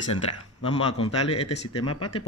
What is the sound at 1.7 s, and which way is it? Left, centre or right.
Speech, left.